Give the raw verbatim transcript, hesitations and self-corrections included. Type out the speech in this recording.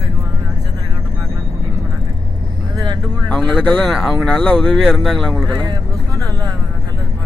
ஹரிச்சந்திர காண்டம் பார்க்கலாம் கூட்டிகிட்டு போனாங்க. அது ரெண்டு மூணு இடத்துல. அவங்களுக்கெல்லாம் அவங்க நல்லா உதவியாக இருந்தாங்களா உங்களுக்கெல்லாம்? புஷ்பம் நல்லா நல்லது.